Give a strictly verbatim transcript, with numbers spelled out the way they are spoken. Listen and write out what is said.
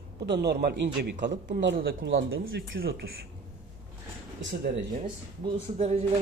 Bu da normal ince bir kalıp. Bunlarda da kullandığımız üç yüz otuz ısı derecemiz. Bu ısı dereceleri